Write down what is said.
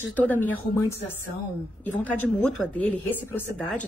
De toda a minha romantização e vontade mútua dele, reciprocidade.